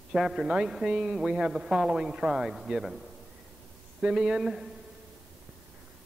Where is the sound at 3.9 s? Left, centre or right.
Centre.